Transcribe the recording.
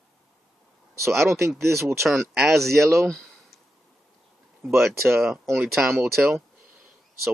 So I don't think this will turn as yellow, but only time will tell. So.